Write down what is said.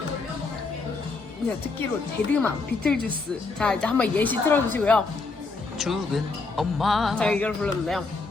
이제 특기로 데드맘, 비틀주스. 자, 이제 한번 예시 틀어주시고요. 죽은 엄마. 제가 이걸 불렀는데요.